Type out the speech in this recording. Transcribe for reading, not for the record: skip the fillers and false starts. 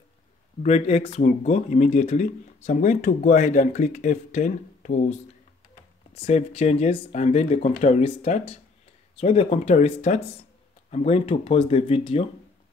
red X will go immediately. So I'm going to go ahead and click F10 to save changes, and then the computer will restart. So when the computer restarts, I'm going to pause the video.